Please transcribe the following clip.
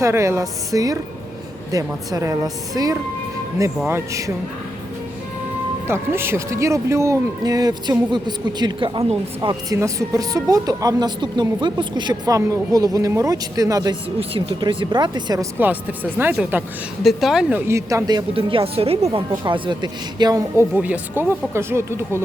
Моцарела сир. Де моцарела сир? Не бачу. Так, ну що ж, тоді роблю в цьому випуску тільки анонс акції на суперсуботу, а в наступному випуску, щоб вам голову не морочити, треба усім тут розібратися, розкласти все, знаєте, отак детально. І там, де я буду м'ясо, рибу вам показувати, я вам обов'язково покажу отут голову.